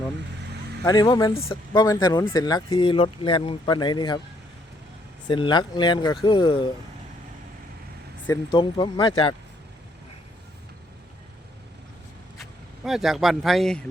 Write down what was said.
น อันนี้ว่าแม่นถนนเส้นหลักที่รถแล่นปานไหนนี่ครับ เส้นหลักแล่นก็คือ เส้นตรงมาจากบ้านไผ่